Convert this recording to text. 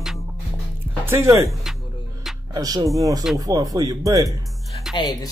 TJ, how the show going so far for you, buddy? Hey, the